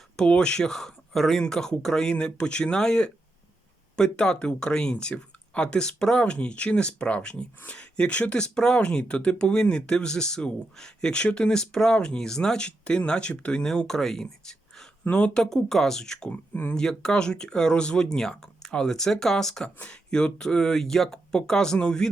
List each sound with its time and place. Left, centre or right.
0.3 s speech: centre
16.3 s speech: left
16.7 s speech: centre